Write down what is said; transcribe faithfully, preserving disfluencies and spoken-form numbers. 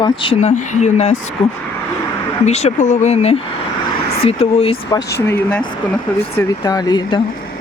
Спадщина ЮНЕСКО. Більше половини світової спадщини ЮНЕСКО знаходиться в Італії. Да.